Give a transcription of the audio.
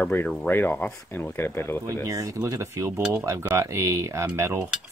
Carburetor right off, and we'll get a better look at this. Here, you can look at the fuel bowl. I've got a metal